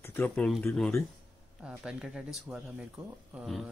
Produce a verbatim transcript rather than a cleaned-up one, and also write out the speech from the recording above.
तो क्या प्रॉब्लम थी तुम्हारी? पैनक्रेटाइटिस हुआ था मेरे को।